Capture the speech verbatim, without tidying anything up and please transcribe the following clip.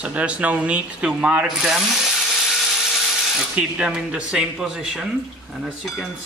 So there's no need to mark them. I keep them in the same position, and as you can